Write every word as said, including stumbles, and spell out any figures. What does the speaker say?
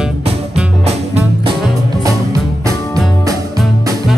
You come back to me.